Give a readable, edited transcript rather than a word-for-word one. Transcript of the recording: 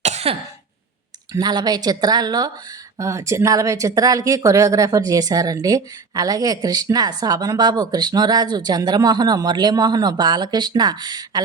40 చిత్రాల్లో 40 చిత్రాలకి కొరియోగ్రాఫర్ చేశారండి. అలాగే కృష్ణ, శోభన్ బాబు, కృష్ణరాజు, చంద్రమోహను, మురళీమోహను, బాలకృష్ణ.